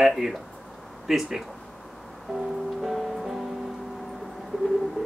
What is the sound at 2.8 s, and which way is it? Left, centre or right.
Music, centre.